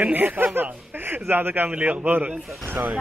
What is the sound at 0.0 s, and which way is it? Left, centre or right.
A man's voice, right.